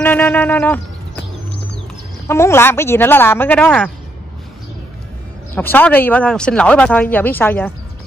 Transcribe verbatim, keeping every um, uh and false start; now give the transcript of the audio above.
No, no, no, no, no. Nó muốn làm cái gì là nó làm cái đó à. Ngọc sorry bà thôi, Ngọc xin lỗi bà thôi, giờ biết sao giờ.